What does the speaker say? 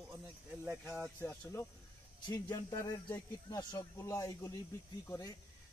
অনেক লেখা আছে আসলে সিনজেন্টারের যে কীটনাশকগুলা এগুলি বিক্রি করে।